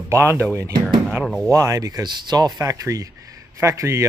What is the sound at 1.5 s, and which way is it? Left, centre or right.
Speech, right.